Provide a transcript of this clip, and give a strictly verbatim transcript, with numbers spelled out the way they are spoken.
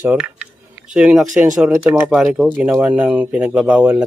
So yung knock sensor nito mga pare ko, ginawa ng pinagbabawal na.